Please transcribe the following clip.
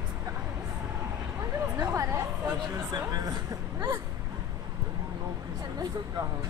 Não parece? Imagina você vendo um louco em cima do seu carro.